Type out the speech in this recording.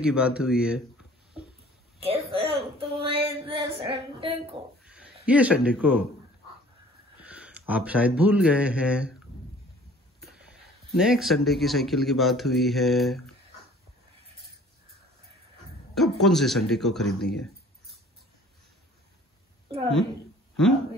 की बात हुई है। कैसे हम तुम्हें संडे को? ये संडे को आप शायद भूल गए हैं। नेक्स्ट संडे की साइकिल की बात हुई है। कब, कौन से संडे को खरीदनी है? हम्म?